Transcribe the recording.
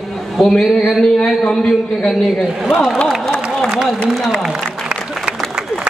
वो मेरे घर नहीं आए तो हम भी उनके घर नहीं गए। वाह वाह वाह वाह वाह, जिंदाबाद।